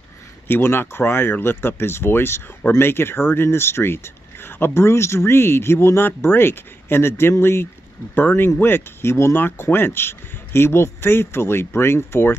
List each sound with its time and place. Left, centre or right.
0.5 s speech: left